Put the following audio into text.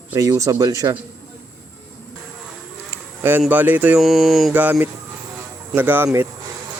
Reusable siya. Ayan, bale ito yung gamit na gamit.